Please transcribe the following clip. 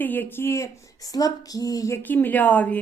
Які слабкі, які мляві.